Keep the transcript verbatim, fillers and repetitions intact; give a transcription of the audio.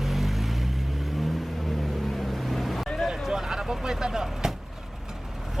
Araba payta da.